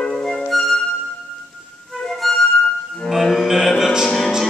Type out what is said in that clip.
A never-changing.